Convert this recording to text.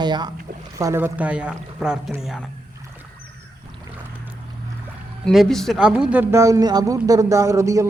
ഫലവത്തായ പ്രാർത്ഥനയാണ്. നബി അബൂ ദർദ.